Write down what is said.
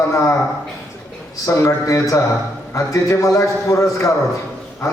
संघटनेचा, आणि तिथे मला एक पुरस्कार होता.